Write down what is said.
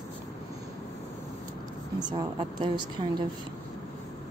And so I'll add those kind of